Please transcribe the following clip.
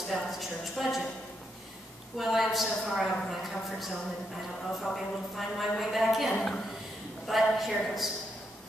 About the church budget. Well, I am so far out of my comfort zone that I don't know if I'll be able to find my way back in, but here goes.